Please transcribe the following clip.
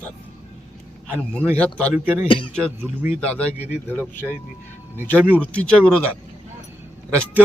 आणि म्हणून ह्या तालुक्याने ह्यांच्या जुलमी दादागिरी, दडपशाही, निजामी वृत्तीच्या विरोधात रस्त्यावर.